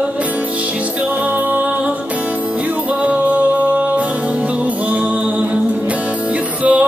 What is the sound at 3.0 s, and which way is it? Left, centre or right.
Music, right.